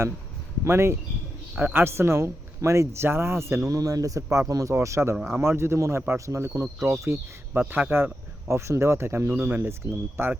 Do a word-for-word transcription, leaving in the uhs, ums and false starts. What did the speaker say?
মানে আর্সেনাল, মানে যারা আছে, নুনো মেন্ডেসের পারফরমেন্স অসাধারণ। আমার যদি মনে হয় পার্সোনালি কোনো ট্রফি বা থাকার অপশন দেওয়া থাকে, আমি নুনো মেন্ডেস কিন্তু তার।